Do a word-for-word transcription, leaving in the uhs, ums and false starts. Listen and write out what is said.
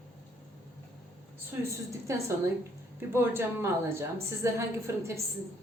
Suyu süzdükten sonra bir borcamımı alacağım. Sizler hangi fırın tepsisi